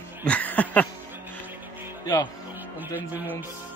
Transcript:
Ja, und dann sehen wir uns.